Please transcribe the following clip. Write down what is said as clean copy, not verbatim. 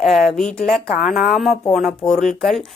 வீட்டில் காணாமல் போன பொருட்கள்.